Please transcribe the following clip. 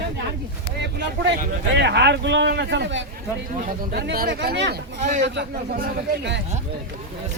हार गुलाल.